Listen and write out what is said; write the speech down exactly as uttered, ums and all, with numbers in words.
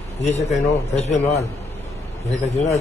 Dice que no, que eso es malo. Dice que si una